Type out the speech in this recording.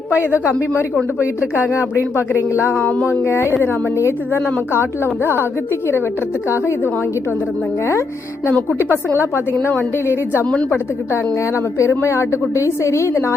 இப்போ ஏதோ கம்பி மாதிரி கொண்டு போயிட்டு இருக்காங்க அப்படின்னு பாக்குறீங்களா? ஆமாங்க, இது நம்ம நேற்று தான் நம்ம காட்டில் வந்து அகத்திக்கீரை வெட்டுறதுக்காக இது வாங்கிட்டு வந்திருந்தோங்க. நம்ம குட்டி பசங்களாம் பார்த்தீங்கன்னா வண்டியில் ஏறி ஜம்முன்னு படுத்துக்கிட்டாங்க. நம்ம பெருமை ஆட்டுக்குட்டியும் சரி, இந்த